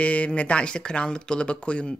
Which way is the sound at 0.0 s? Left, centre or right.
Left.